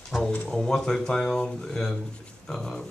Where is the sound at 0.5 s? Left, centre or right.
Centre.